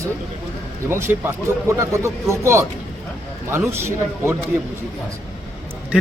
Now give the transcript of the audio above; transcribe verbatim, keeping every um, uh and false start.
এবং সেই পার্থক্যটা কত প্রকট, মানুষ সেটা ভোট দিয়ে বুঝিয়ে দিয়েছে।